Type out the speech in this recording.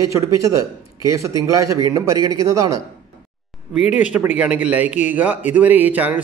ചൊടിപ്പിച്ചത്. Case തിങ്കളാഴ്ച വീണ്ടും പരിഗണിക്കുന്നതാണ്. Video ഇഷ്ടപ്പെടുകയാണെങ്കിൽ ലൈക്ക് ചെയ്യുക. ഇതുവരെ ഈ ചാനൽ